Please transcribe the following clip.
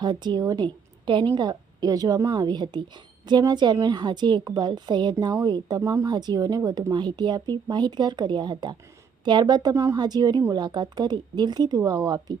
હાજીઓને training યોજવામાં આવી હતી, જેમાં ચેરમેન હાજી ઇકબાલ સૈયદનાઓએ તમામ હાજીઓને વધુ માહિતી આપી માહિતગાર કર્યા હતા. ત્યારબાદ તમામ હાજીઓની મુલાકાત કરી દિલથી દુઆઓ આપી.